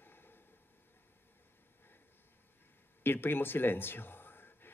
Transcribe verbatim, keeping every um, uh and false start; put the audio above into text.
Il primo silenzio.